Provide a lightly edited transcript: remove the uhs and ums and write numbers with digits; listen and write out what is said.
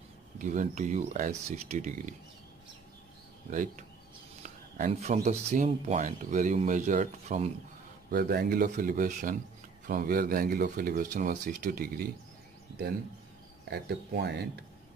given to you as 60 degree, right? And from the same point where you measured, from where the angle of elevation, from where the angle of elevation was 60 degree, then at a point